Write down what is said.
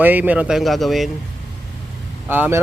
Okay, meron tayong gagawin. Meron.